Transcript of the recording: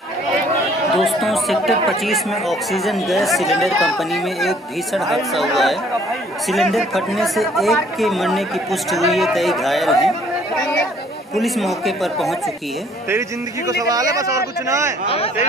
दोस्तों, सेक्टर 25 में oxygen gas cylinder company में एक भीषण हादसा हुआ है। सिलेंडर फटने से एक के मरने की पुष्टि हुई है, कई घायल हैं। पुलिस मौके पर पहुंच चुकी है। तेरी जिंदगी को सवाल है बस, और कुछ ना है।